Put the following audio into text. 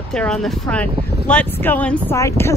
There on the front. Let's go inside because